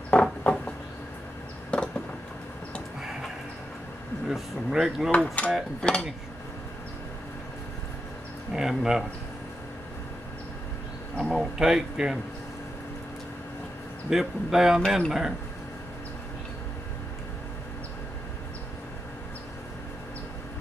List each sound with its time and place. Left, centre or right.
0.1 s a sound: centre
3.0 s tick-tock: centre
4.3 s speech: centre
5.1 s speech: centre
8.5 s speech: centre
11.3 s speech: centre
14.1 s speech: centre